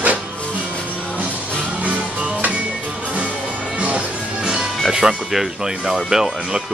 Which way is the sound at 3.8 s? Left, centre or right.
Right.